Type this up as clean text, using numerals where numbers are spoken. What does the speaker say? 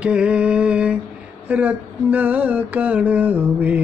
के रत्न कण.